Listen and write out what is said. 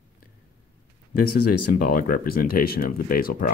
This is a symbolic representation of the basal